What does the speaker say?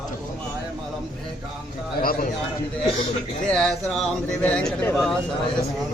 Shri వెంకటవాసాయ.